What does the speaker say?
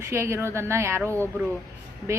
ಖುಷಿಯಾಗಿರೋದನ್ನು ಯಾರೋ ಒಬ್ಬರು.